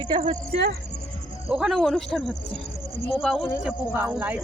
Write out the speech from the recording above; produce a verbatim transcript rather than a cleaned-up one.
এটা হচ্ছে ওখানে অনুষ্ঠান হচ্ছে, পোকা উঠছে, পোকা লাইট।